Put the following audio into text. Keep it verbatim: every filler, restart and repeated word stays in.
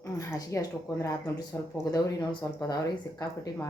ಹಾಸಿಗೆ ಅಷ್ಟು ಒಕ್ಕೊಂಡ್ರೆ ಆತು ನೋಡ್ರಿ. ಸ್ವಲ್ಪ ಒಗ್ದವ್ರಿ, ಇನ್ನೊಂದು ಸ್ವಲ್ಪ ಅದಾವ್ರಿ. ಸಿಕ್ಕಾಪಟ್ಟೆ.